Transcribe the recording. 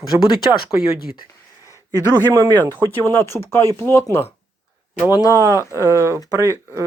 Вже буде тяжко її одіти. І другий момент, хоч і вона цупка і плотна, але вона при